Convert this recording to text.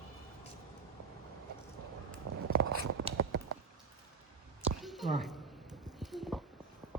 વાહ.